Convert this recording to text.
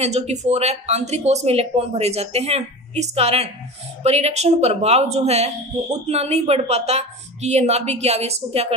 जो कि 4f आंतरिक कोश में इलेक्ट्रॉन भरे जाते हैं। इस कारण परिरक्षण प्रभाव जो है वो उतना नहीं बढ़ पाता कि ये नाभिकीय आवेश को क्या कर।